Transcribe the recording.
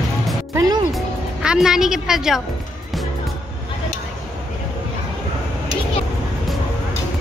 धनु आप नानी के पास जाओ।